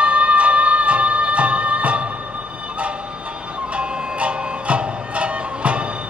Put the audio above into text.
(no speech)